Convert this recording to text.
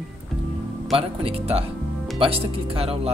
Para conectar, basta clicar ao lado.